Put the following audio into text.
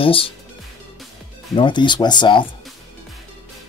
This, northeast, west, south.